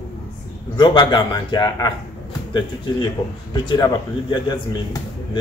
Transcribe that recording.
Zo bagamba nti aa, tetukiriiko, tukiraba ku Lydia Jasmine.